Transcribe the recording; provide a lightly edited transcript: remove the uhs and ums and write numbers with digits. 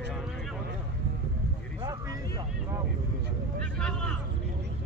Vrati iza, bravo.